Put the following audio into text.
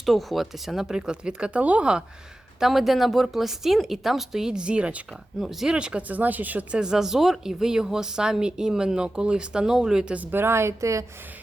Відштовхуватися, наприклад, від каталога, там іде набор пластин і там стоїть зірочка. Ну, зірочка — це значить, що це зазор, і ви його самі іменно, коли встановлюєте, збираєте.